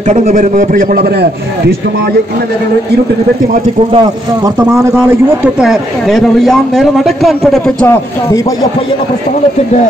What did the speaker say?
കടന്നു വരുന്നത്. പ്രിയമുള്ളവരെ, തീഷ്ണമായ ഇന്നലകൾ ഇരുട്ടിന് വെട്ടിമാറ്റിക്കൊണ്ട് വർത്തമാനകാല യുവത്വത്തെ നേരറിയാൻ നേരെ നടക്കാൻ പഠിപ്പിച്ച DYFI എന്ന പ്രസ്ഥാനത്തിന്റെ.